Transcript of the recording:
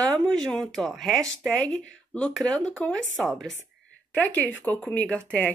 Tamo junto, ó. Hashtag lucrando com as sobras. Pra quem ficou comigo até